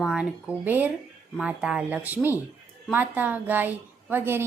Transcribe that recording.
ભગવાન કુબેર, માતા લક્ષ્મી, માતા ગાય વગેરે.